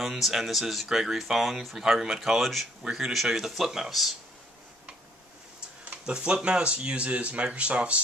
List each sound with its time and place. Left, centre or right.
0.0 s speech: centre
5.9 s speech: centre